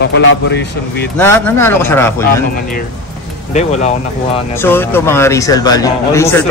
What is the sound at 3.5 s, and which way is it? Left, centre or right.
Speech, left.